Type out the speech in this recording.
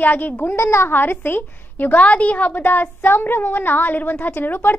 ಗುಂಡನ್ನ ಹಾರಿಸಿ ಯುಗಾದಿ ಹಬ್ಬದ ಸಂಭ್ರಮವನ್ನ ಅಲ್ಲಿರುವಂತಹ ಜನರು.